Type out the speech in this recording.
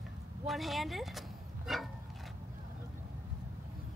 One-handed.